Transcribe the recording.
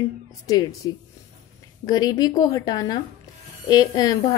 Strategy. गरीबी को हटाना।